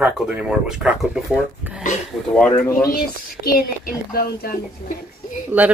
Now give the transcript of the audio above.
Crackled anymore. It was crackled before with the water in the lungs. He has skin and bones on his legs. Let